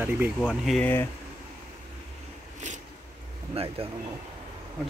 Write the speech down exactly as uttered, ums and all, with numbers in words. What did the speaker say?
Bloody big one here. No, don't know.